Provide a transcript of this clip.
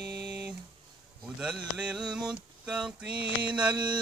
هدى للمتقين.